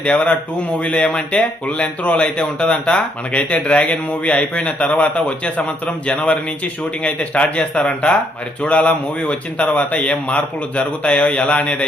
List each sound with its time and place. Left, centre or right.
0.0 s speech: left